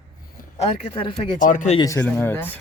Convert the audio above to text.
Arka tarafa geçelim. Arkaya geçelim, evet.